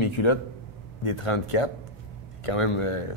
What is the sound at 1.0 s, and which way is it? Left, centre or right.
Speech, left.